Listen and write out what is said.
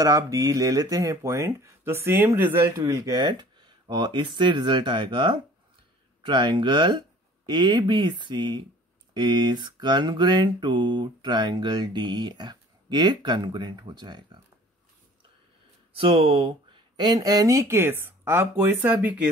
आप डी ले लेते हैं पॉइंट तो same result will get, और इससे रिजल्ट आएगा triangle ABC is congruent to triangle DEF, ये कॉन्ग्रुएंट हो जाएगा। सो in any case, आप कोई सा भी केस।